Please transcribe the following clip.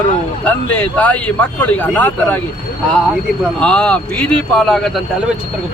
ತಂದೆ ತಾಯಿ ಮಕ್ಕಳು ಈಗ ಅನಾಥರಾಗಿ ಬೀದಿ ಪಾಲಾಗದಂತೆ ಅಲವೇ ಚಿತ್ರಗುಪ್ತ.